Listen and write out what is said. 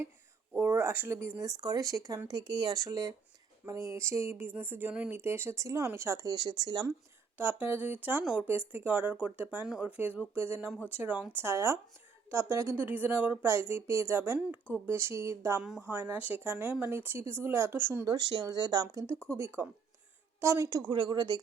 ওর আসলে বিজনেস করে, সেখান থেকেই আসলে মানে সেই বিজনেসের জন্যই নিতে এসেছিল, আমি সাথে এসেছিলাম। তো আপনারা যদি চান ওর পেজ থেকে অর্ডার করতে পারেন। ওর ফেসবুক পেজের নাম হচ্ছে রং ছায়া। তো আপনারা কিন্তু রিজনেবল প্রাইসেই পেয়ে যাবেন, খুব বেশি দাম হয় না সেখানে। মানে থ্রি পিসগুলো এত সুন্দর, সে অনুযায়ী দাম কিন্তু খুবই কম। তো আমি একটু ঘুরে ঘুরে।